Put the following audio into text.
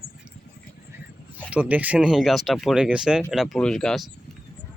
তো দেখছেন এই গাছটা পড়ে গেছে, এটা পুরুষ গাছ।